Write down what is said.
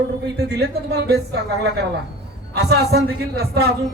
रुपये इथे दिलेत ना तुम्हाला बेस चांगला करायला. असा असताना देखील रस्ता अजून.